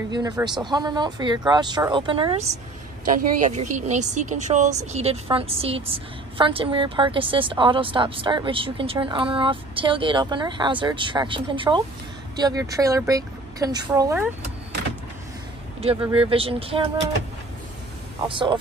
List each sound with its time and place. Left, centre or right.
0.1 s speech: centre
3.1 s speech: right; by 14.3 s centre
15.8 s speech: centre
18.3 s speech: centre